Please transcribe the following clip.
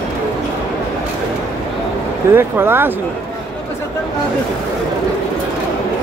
Tiene coraje.